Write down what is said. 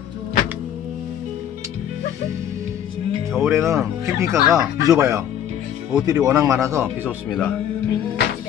겨울에는 캠핑카가 비좁아요. 옷들이 워낙 많아서 비좁습니다.